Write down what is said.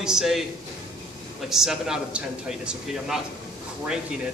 Say like 7 out of 10 tightness, okay? I'm not cranking it.